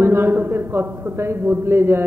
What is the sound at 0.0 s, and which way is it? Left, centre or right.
A man's voice, right.